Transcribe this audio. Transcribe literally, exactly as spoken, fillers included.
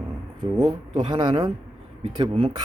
그리고 또 하나는 밑에 보면.